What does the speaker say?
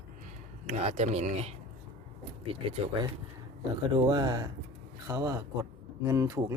อาจจะเหม็นไง ปิดกระจกไว้ แล้วก็ดูว่าเขาอะกดเงินถูก